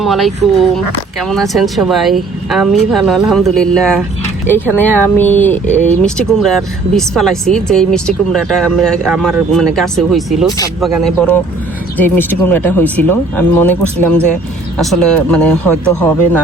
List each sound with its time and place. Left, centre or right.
0.0 s speech: centre